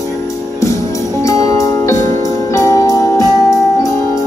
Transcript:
(no speech)